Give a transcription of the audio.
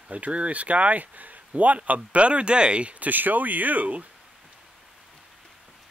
A dreary sky. What a better day to show you.